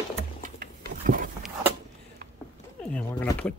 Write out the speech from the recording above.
And we're going to put